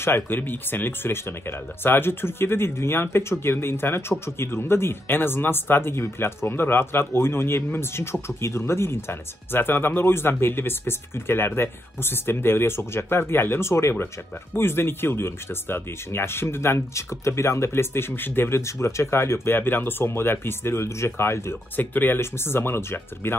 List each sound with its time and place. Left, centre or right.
0.0 s speech: left
18.6 s speech: left